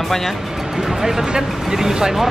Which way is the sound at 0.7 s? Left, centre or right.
Centre.